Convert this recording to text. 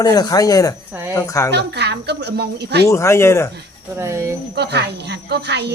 นี่นะขายใหญ่น่ะ ใช่ ทั้งขางน่ะ ต้องขามก็มองอีไผ่ ปูขายใหญ่น่ะ ตัวใด ก็ไผ่หันก็ไผ่